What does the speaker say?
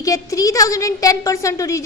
है, 3010% ओरिजिनल।